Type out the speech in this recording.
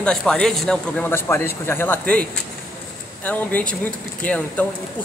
Das paredes, né, o problema das paredes que eu já relatei, era um ambiente muito pequeno, então, e por